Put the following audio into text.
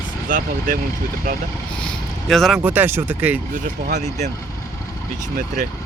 Запах диму чути, правда? Я зранку теж чув такий. Дуже поганий дим від Шметри.